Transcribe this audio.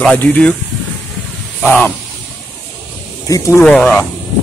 That I do. People who are